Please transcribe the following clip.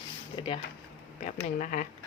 เดี๋ยวเดี๋ยวแป๊บหนึ่งนะคะ